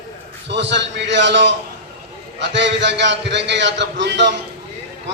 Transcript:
Social మీడియాలో అదేవిధంగా తిరంగ యాత్ర బృందం.